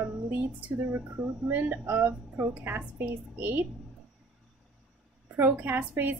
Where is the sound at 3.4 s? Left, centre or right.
Right.